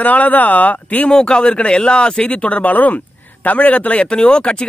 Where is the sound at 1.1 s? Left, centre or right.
Centre.